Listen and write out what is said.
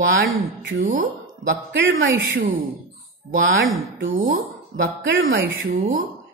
1, 2, buckle my shoe. 1, 2, buckle my shoe.